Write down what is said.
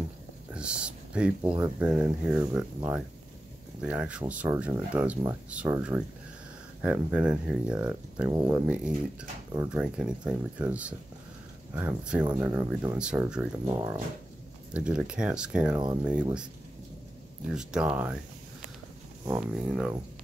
His people have been in here, but the actual surgeon that does my surgery hadn't been in here yet. They won't let me eat or drink anything because I have a feeling they're going to be doing surgery tomorrow. They did a CAT scan on me used dye on me, you know.